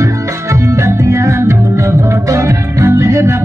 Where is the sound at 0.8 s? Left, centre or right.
Right.